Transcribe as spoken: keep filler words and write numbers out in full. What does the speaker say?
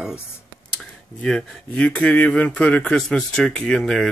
Yeah, you could even put a Christmas turkey in there.